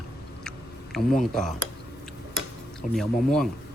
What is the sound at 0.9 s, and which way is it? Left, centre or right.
Speech, centre.